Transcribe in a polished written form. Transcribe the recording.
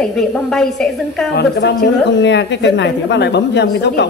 Đẩy bể bom bay sẽ dâng cao. Còn các bác muốn không nghe cái kênh này thì các bác lại bấm cho em cái dấu cộng.